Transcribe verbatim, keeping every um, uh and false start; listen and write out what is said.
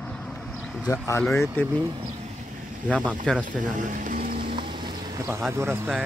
जर आलो आहे ते मी ह्या मागच्या रस्त्याने आलो आहे. हे पहा, हा जो रस्ता आहे.